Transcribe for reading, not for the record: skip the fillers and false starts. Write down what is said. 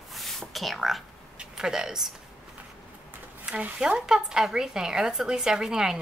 camera for those. I feel like that's everything, or that's at least everything I